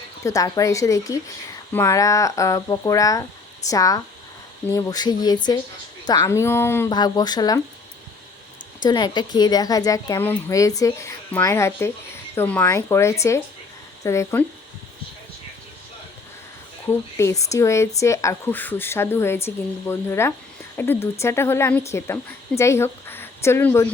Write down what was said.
তো তারপরে এসে দেখি মারা পকোড়া চা নিয়ে বসে গিয়েছে। তো আমিও ভাগ বসালাম। চলুন একটা খেয়ে দেখা যাক কেমন হয়েছে মায়ের হাতে। তো মাই করেছে। তো দেখুন খুব টেস্টি হয়েছে আর খুব সুস্বাদু হয়েছে কিন্তু বন্ধুরা। একটু দুধ চাটা হলে আমি খেতাম। যাই হোক, চলুন বন্ধু।